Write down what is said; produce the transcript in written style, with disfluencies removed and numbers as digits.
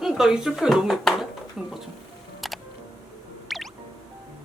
응, 나 입술 표현 너무 예쁜데? 이거 봐 좀.